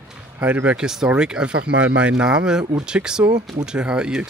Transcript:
Heidelberg Historic, einfach mal mein Name, Utixo, Uthixo.